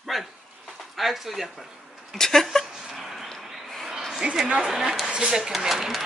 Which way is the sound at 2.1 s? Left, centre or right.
Centre.